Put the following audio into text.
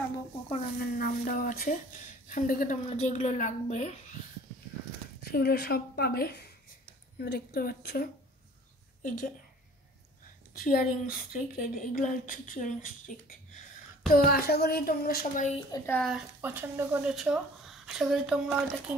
উপকরণের নাম দেওয়া আছে। এখান থেকে তোমরা যেগুলো লাগবে সেগুলো সব পাবে। দেখতে পাচ্ছ এই যে চিয়ারিং স্টিক, এই যে এগুলো হচ্ছে চিয়ারিং স্টিক। তো আশা করি তোমরা সবাই এটা পছন্দ করেছো। আশা করি তোমরা এটা।